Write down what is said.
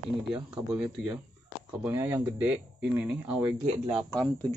Ini dia kabelnya tuh ya. Kabelnya yang gede ini nih AWG 875.